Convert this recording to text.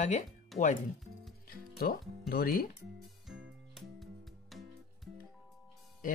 লাগে ওয়াই দিন। তো ধরি।